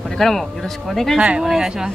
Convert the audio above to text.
これからもよろしくお願いします。はい、お願いします。